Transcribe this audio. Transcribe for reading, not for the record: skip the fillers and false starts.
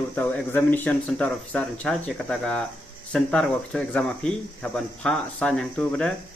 Uta u examination center officer in charge ïa kata ka center wa phi thoh exam ma phi, hap ban phah sign hangto pat de.